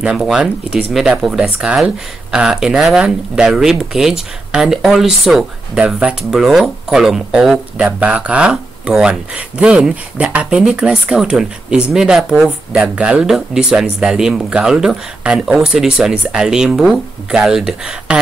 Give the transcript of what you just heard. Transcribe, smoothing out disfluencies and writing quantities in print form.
Number one, it is made up of the skull, another the rib cage, and also the vertebral column or the backbone. Then the appendicular skeleton is made up of the girdle. This one is the limb girdle, and also this one is a limb girdle.